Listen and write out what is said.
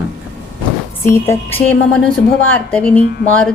సీతక్షేమమను శుభవార్త విని.